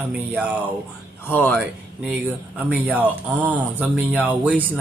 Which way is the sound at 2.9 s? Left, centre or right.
Centre.